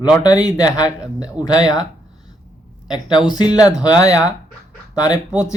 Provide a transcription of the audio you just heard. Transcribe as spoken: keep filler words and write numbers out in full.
Lottery দেখা উঠাইয়া একটা উসিল্লা ধরায়া তারে পঁচিশ।